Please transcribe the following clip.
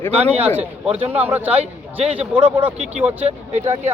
দাঁড়িয়ে আছে। ওর জন্য আমরা চাই যে এই যে বড় বড় কি কি হচ্ছে এটাকে।